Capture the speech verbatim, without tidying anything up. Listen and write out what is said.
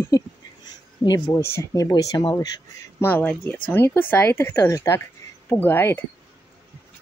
Не бойся, не бойся, малыш. Молодец. Он не кусает их тоже, так пугает.